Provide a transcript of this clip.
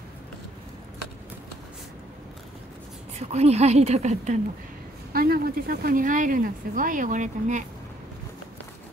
そこに入りたかったの。穴掘ってそこに入るの。すごい汚れたね。